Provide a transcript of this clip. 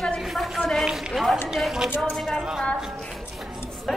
ができますので、合わせてご利用お願いします。